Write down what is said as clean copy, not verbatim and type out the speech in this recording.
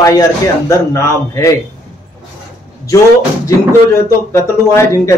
FIR के अंदर नाम है, जो जिनको जो है तो कत्ल हुआ है, जिनका।